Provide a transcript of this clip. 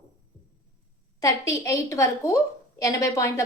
38 వరకు 80 పాయింట్ల.